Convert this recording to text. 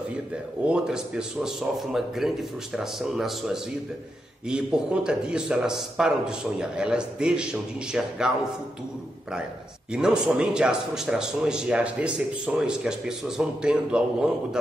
Vida, outras pessoas sofrem uma grande frustração nas suas vidas e por conta disso elas param de sonhar, elas deixam de enxergar um futuro para elas. E não somente as frustrações e as decepções que as pessoas vão tendo ao longo da